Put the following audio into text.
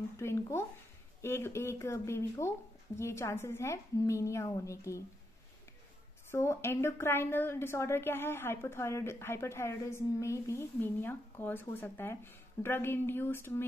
Twin को, एक baby को ये चांसेस हैं मेनिया होने की। सो एंडोक्राइनल डिसऑर्डर क्या है? हाइपरथायरॉयडिज्म में भी मेनिया कॉज हो सकता है। ड्रग इंड्यूस्ड में।